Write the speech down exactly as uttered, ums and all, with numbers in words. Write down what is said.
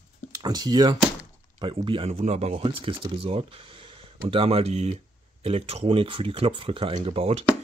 Und hier bei Obi eine wunderbare Holzkiste besorgt und da mal die Elektronik für die Knopfdrücker eingebaut.